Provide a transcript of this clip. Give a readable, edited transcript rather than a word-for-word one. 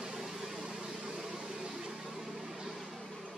(no speech)